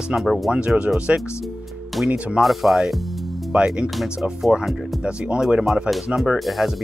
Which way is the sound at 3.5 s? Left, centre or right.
Right.